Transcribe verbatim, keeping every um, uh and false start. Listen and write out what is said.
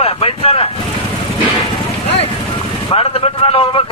ಬೈತಾರ. ಬಡದ್ ಬಿಟ್ಟ ಮೇಲೆ ಹೋಗ್ಬೇಕು.